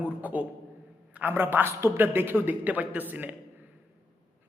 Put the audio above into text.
মূর্খ, আমরা বাস্তবটা দেখেও দেখতে পাইতেছি না।